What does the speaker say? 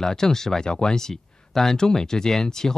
了正式外交关系，但中美之间其后。